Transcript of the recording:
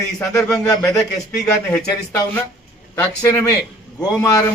ఈ సందర్భంగా మెదక్ ఎస్పీ గారిని హెచ్చరిస్తా ఉన్నా, తక్షణమే గోమారం